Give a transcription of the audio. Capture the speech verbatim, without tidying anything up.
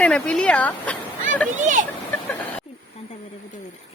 ಪಿಲಿಯಾ? ಕಾಂತಾಬಾರೆ ಬುಧವಾರ.